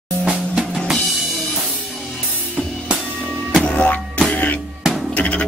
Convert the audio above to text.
(no speech)